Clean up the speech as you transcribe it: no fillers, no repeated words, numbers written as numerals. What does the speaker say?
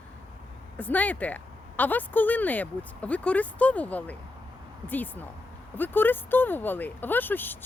Знаєте, а вас коли-небудь використовували, дійсно, використовували вашу